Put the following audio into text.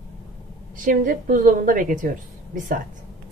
Şimdi buzdolabında bekletiyoruz. 1 saat.